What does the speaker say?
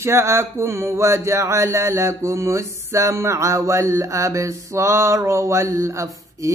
أنشأكم وجعل لكم السمع والأبصار والأفئدة।